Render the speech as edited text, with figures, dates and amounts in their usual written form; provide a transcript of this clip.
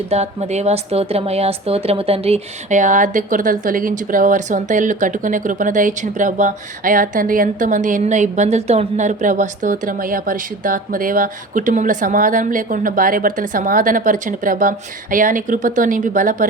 పరిశుద్ధాత్మ దేవా స్తోత్రమయ్యా, స్తోత్రము తండ్రి. అయా ఆర్థిక కొరతలు తొలగించి ప్రభా, వారి సొంత ఇల్లు కట్టుకునే కృపను దయచిన ప్రభా. అయా తండ్రి, ఎంతోమంది ఎన్నో ఇబ్బందులతో ఉంటున్నారు ప్రభా. స్తోత్రమయ్యా. పరిశుద్ధాత్మదేవ, కుటుంబంలో సమాధానం లేకుండా భార్య భర్తలను సమాధానపరచండి ప్రభా. అయా నీ కృపతో నింపి బలపరచ.